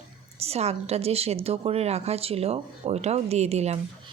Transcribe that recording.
শাকটা যে সেদ্ধ করে রাখা ছিল ওইটাও দিয়ে দিলাম।